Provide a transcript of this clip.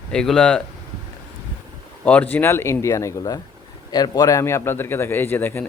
এগুলা original Indian এগুলা। এরপরে আমি আপনাদেরকে দেখো, এই যে দেখেন।